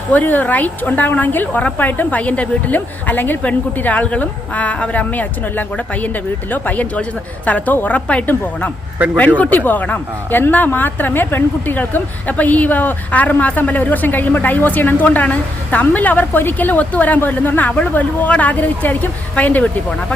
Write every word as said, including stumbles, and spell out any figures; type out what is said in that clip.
ഒരു റൈറ്റ് ഉണ്ടാവണമെങ്കിൽ ഉറപ്പായിട്ടും പയ്യന്റെ വീട്ടിലും അല്ലെങ്കിൽ പെൺകുട്ടിയുടെ ആളുകളും ആ, അവരമ്മയും അച്ഛനും എല്ലാം കൂടെ പയ്യന്റെ വീട്ടിലോ പയ്യൻ ജോലി ചെയ്യുന്ന സ്ഥലത്തോ ഉറപ്പായിട്ടും പോകണം. പെൺകുട്ടി പെൺകുട്ടി പോകണം. എന്നാൽ മാത്രമേ പെൺകുട്ടികൾക്കും ഇപ്പൊ ഈ ആറ് മാസം അല്ലെ ഒരു വർഷം കഴിയുമ്പോൾ ഡൈവോഴ്സ് ചെയ്യണം. എന്തുകൊണ്ടാണ്? തമ്മിൽ അവർക്ക് ഒരിക്കലും ഒത്തുവരാൻ പോയില്ലെന്ന് പറഞ്ഞാൽ അവൾ ഒരുപാട് ആഗ്രഹിച്ചായിരിക്കും പയ്യന്റെ വീട്ടിൽ പോകണം.